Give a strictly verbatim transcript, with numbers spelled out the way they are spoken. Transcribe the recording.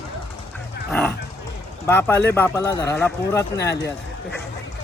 आह, बापाले बापाला धराला पोरात नाही आली आज.